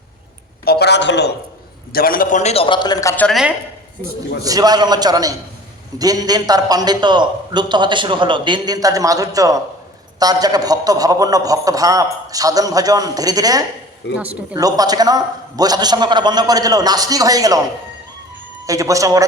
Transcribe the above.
অপরাধ হলো। দেবানন্দ পণ্ডিত অপরাধ করলেন কার চরণে? শ্রীবাস চরণে। দিন দিন তার পাণ্ডিত্য লুপ্ত হতে শুরু হলো। দিন দিন তার যে মাধুর্য, তার যাকে ভক্ত ভাবাপন্ন ভক্ত ভাব, সাধন ভজন ধীরে ধীরে লোপ পাচ্ছে। কেন? সাধু সঙ্গ করা বন্ধ করে দিল, নাস্তিক হয়ে গেল। এই যে বৈষ্ণব।